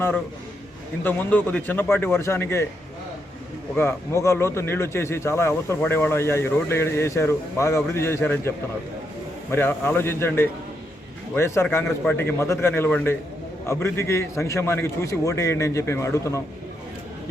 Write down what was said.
ఇంతకుముందు కొద్ది చిన్నపాటి వర్షానికే ఒక మోకాలు లోతు నీళ్ళు వచ్చేసి చాలా అవస్థలు పడేవాళ్ళు అయ్యా, ఈ రోడ్లు వేశారు, బాగా అభివృద్ధి చేశారని చెప్తున్నారు. మరి ఆలోచించండి, వైఎస్ఆర్ కాంగ్రెస్ పార్టీకి మద్దతుగా నిలవండి, అభివృద్ధికి సంక్షేమానికి చూసి ఓటేయండి అని చెప్పి మేము అడుగుతున్నాం.